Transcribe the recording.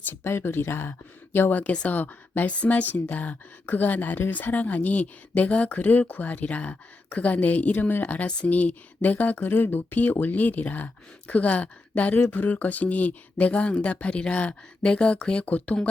짓밟으리라. 여호와께서 말씀하신다. 그가 나를 사랑하니 내가 그를 구하리라. 그가 내 이름을 알았으니 내가 그를 높이 올리리라. 그가 나를 부를 것이니 내가 응답하리라. 내가 그의 고통과